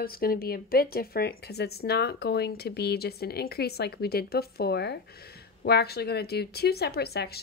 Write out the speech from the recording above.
It's going to be a bit different because it's not going to be just an increase like we did before. We're actually going to do two separate sections.